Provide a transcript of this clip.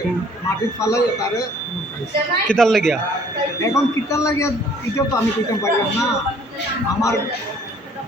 মাটির ফালাই তারে মুরকাইছে। কিতার লাগিয়া? এখন কিতার লাগে এটা তো আমি কইতাম পারলাম না। আমার।